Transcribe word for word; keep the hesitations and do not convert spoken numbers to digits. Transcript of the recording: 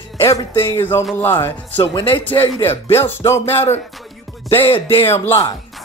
Everything is on the line. So when they tell you that belts don't matter, they a damn lie.